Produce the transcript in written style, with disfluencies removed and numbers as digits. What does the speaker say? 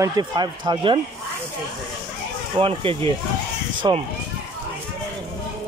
25,000 1 kg som.